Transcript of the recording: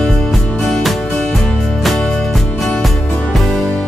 (no speech)